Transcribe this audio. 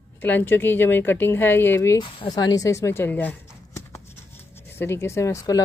Kalanchoe की जो मेरी कटिंग है ये भी आसानी से इसमें चल जाए। इस तरीके से मैं इसको।